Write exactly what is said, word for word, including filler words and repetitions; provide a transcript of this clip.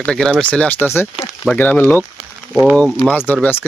একটা গ্রামের ছেলে আসতেছে বা গ্রামের লোক, ও মাছ ধরবে আজকে।